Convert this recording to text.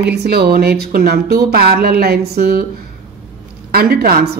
యాంగిల్స్లో నేర్చుకున్నాం. Two parallel lines and.